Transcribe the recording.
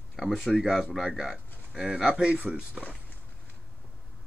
I'm going to show you guys what I got. And I paid for this stuff.